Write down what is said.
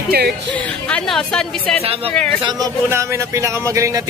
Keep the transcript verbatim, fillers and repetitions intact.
Church. Ano, San Vicente Kasama, Ferrer. Kasama po namin ang pinakamagaling na.